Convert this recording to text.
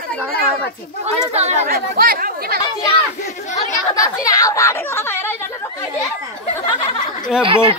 ए।